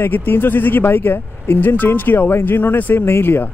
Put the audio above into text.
कि 300 सीसी की बाइक है, इंजन चेंज किया हुआ है, इंजन उन्होंने सेम नहीं लिया।